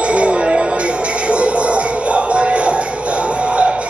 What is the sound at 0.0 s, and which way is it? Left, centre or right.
Music, right.